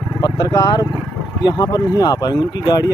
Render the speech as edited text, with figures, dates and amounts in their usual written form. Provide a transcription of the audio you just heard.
पत्रकार यहाँ पर नहीं आ पाएंगे, उनकी गाड़ी।